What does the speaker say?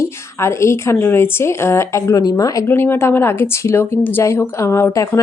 আর এইখানে রয়েছে অ্যাগ্লোনিমা। অ্যাগ্লোনিমাটা আমার আগে ছিল, কিন্তু যাই হোক ওটা এখন।